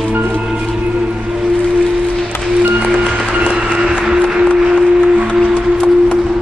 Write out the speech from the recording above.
(no speech)